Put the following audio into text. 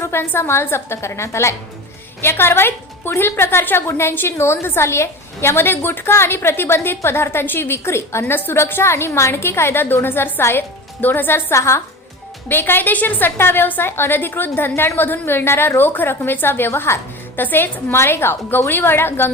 रुपयांचा माल जप्त करण्यात आलाय. या कारवाईत पुढील प्रकारच्या गुन्ह्यांची नोंद झाली आहे. यामध्ये गुटखा आणि प्रतिबंधित पदार्थांची विक्री, अन्न सुरक्षा आणि मानके कायदा 2006, बेकायदेशीर सट्टा व्यवसाय, अनधिकृत धंद्यांमधून मिळणारा रोख रकमेचा व्यवहार, तसेच माळेगाव, गवळीवाडा,